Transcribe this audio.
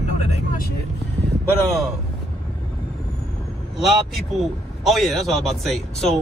No, that ain't my shit. But a lot of people, oh yeah, that's what I was about to say. So